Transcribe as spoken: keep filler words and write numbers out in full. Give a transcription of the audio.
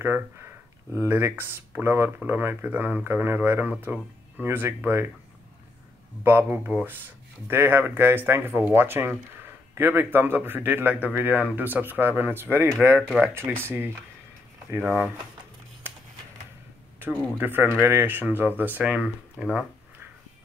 Lyrics Pulavar Pulamaipithan and Kavignar Vairamuthu, music by Babu Bose. There you have it, guys. Thank you for watching. Give a big thumbs up if you did like the video and do subscribe. And it's very rare to actually see, you know, two different variations of the same, you know,